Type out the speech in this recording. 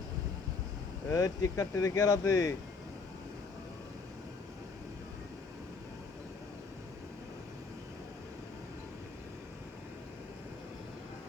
এ টিকার টেরে কেরাতে।